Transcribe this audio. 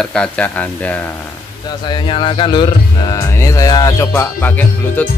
Kaca Anda. Sudah saya nyalakan lur. Nah, ini saya coba pakai Bluetooth.